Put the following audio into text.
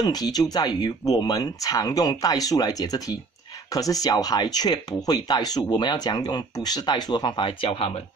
问题就在于我们常用代数来解这题，可是小孩却不会代数，我们要怎样用不是代数的方法来教他们？